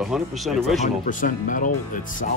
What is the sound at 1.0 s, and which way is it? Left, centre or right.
Speech, centre.